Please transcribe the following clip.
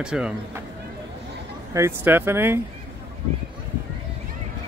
To him. Hey, Stephanie.